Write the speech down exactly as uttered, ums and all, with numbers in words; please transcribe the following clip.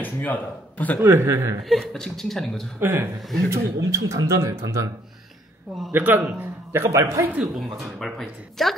중요하다. 네. 칭, 칭찬인 거죠? 네. 엄청 엄청 단단해, 단단해. 와. 약간 약간 말파이트 보는 것 같은데, 말파이트.